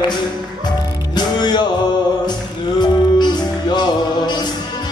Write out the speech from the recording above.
New York, New York.